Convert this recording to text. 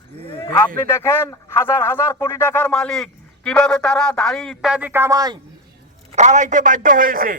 আপনি দেখেন হাজার হাজার কোটি টাকার মালিক কিভাবে তারা দাড়ি ইত্যাদি কামাই পালাইতে বাধ্য হয়েছে।